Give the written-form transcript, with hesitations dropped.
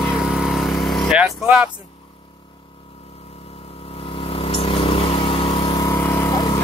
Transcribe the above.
Yeah, it's collapsing.